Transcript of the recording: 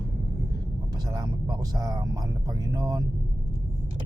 Mapasalamat po ako sa mahal na Panginoon.